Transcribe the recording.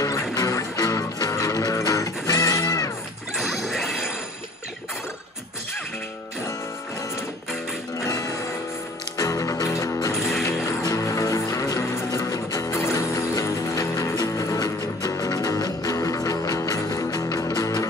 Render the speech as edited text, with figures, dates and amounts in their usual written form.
(no speech)